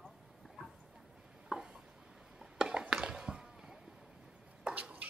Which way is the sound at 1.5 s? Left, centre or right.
Centre.